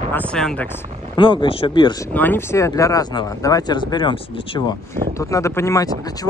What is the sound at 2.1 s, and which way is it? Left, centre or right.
Speech, centre.